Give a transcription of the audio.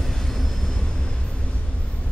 (no speech)